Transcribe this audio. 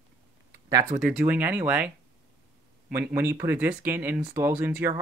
That's what they're doing anyway. When you put a disc in, it installs into your